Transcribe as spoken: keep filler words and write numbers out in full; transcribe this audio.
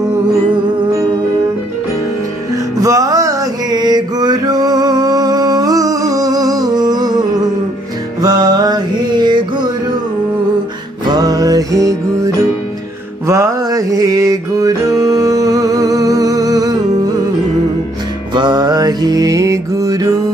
Waheguru Waheguru Waheguru Waheguru Waheguru.